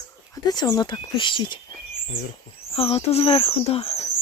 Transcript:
А де це воно так пищить? Наверху. А, то зверху, да.